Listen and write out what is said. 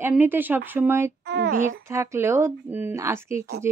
এমনিতে সবসময় ভিড় থাকলেও আজকে একটু।